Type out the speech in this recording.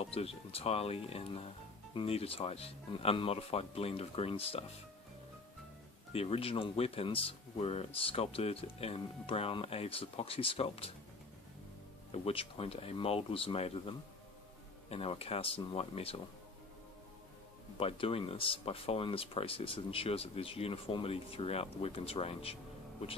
Sculpted entirely in Kneadatite, an unmodified blend of green stuff. The original weapons were sculpted in brown Aves epoxy sculpt, at which point a mold was made of them, and they were cast in white metal. By doing this, by following this process, it ensures that there's uniformity throughout the weapons range, which